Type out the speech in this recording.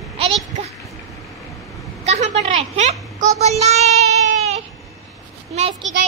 अरे कहाँ पड़ रहा है? को बोल रहा है? मैं इसकी।